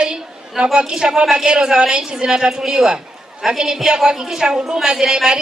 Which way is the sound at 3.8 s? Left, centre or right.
Centre.